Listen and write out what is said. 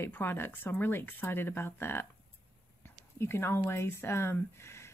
Products, so I'm really excited about that. You can always